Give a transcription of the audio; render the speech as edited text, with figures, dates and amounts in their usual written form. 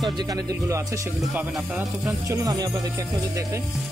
যে কানের দুলগুলো আছে সেগুলো পাবেন আপনারা। তো ফ্রেন্ডস চলুন আমি আপনাদেরকে এক নজর দেখাই।